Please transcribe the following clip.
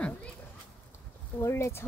원래.